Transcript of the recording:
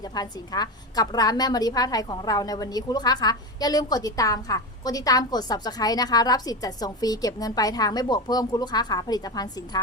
ตภัณฑ์สินค้ากับร้านแม่มะลิผ้าไทยของเราในวันนี้คุณลูกค้าคะอย่าลืมกดติดตามค่ะ กดติดตามกด subscribe นะคะ รับสิทธิ์จัดส่งฟรีเก็บเงินปลายทางไม่บวกเพิ่มคุณลูกค้าขาผลิตภัณฑ์สินค้า